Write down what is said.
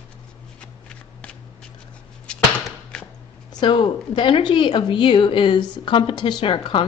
So the energy of you is competition or